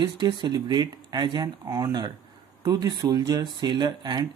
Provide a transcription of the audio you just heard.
This day celebrate as an honor to the soldier, sailor and